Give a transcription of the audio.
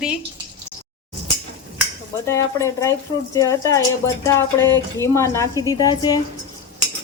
તો બધા આપણે ડ્રાયફ્રૂટ જે હતા એ બધા આપણે ઘીમાં નાખી દીધા છે.